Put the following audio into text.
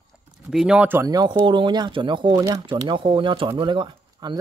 Vị nho chuẩn nho khô luôn nhá, chuẩn nho khô nhá, chuẩn nho khô, nho chuẩn luôn đấy các bạn. Ăn.